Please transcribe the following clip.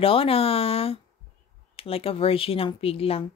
Donna! Like a virgin ang pig lang.